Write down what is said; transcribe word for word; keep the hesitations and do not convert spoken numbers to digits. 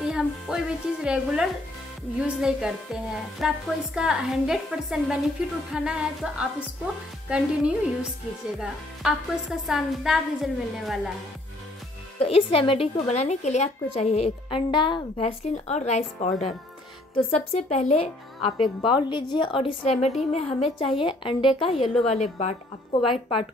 हम कोई भी चीज़ रेगुलर यूज़ नहीं करते हैं। अगर आपको इसका hundred percent benefit उठाना है तो आप इसको कंटिन्यू यूज़ कीजिएगा, आपको इसका शानदार रिजल्ट मिलने वाला है। तो इस रेमेडी को बनाने के लिए आपको चाहिए एक अंडा, वैसलीन और राइस पाउडर। तो सबसे पहले आप एक बाउल लीजिए और इस रेमेडी में हमें चाहिए अंडे का येलो वाले पार्ट, आपको वाइट पार्ट।